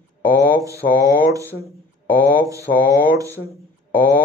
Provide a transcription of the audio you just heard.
Of sorts, of sorts.